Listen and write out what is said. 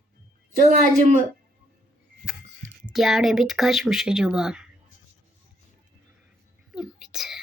Can ağacımı. Diğer Rabbit kaçmış acaba? Evet.